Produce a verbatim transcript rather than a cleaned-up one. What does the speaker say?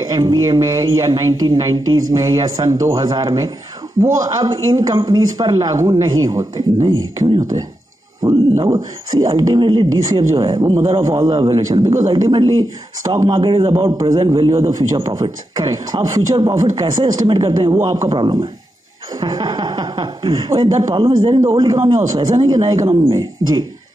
M B A में या nineteen nineties में या सन दो हज़ार में, वो अब इन कंपनीज पर लागू नहीं होते। नहीं, क्यों नहीं होते? सी, अल्टीमेटली D C F जो है वो mother of all the valuation, because ultimately stock market is about present value of the future profits. Correct. आप फ्यूचर प्रॉफिट कैसे एस्टिमेट करते हैं, वो आपका प्रॉब्लम है। That problem is there in the old economy also. ऐसा नहीं कि नए इकोनॉमी में। जी।